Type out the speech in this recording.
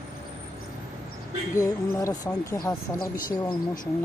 Onlara sanki hastalık bir şey olmuş.